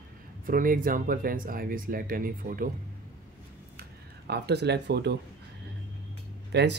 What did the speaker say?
For any example friends, I will select any photo. After select photo, friends,